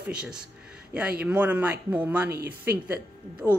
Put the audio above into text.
You know, you want to make more money. You think that all